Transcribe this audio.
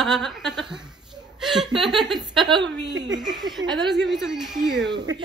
That's so mean. I thought it was going to be something cute.